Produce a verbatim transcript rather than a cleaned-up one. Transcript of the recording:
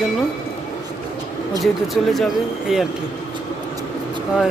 জন্য, ও যেহেতু চলে যাবে, এই আর কি।